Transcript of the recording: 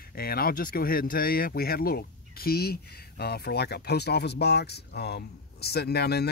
And I'll just go ahead and tell you, we had a little key for like a post office box sitting down in